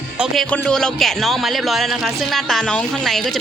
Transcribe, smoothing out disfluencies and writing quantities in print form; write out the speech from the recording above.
โอเค คนดูเราแกะน้องมาเรียบร้อยแล้วนะคะ ซึ่งหน้าตาน้องข้างในก็จะ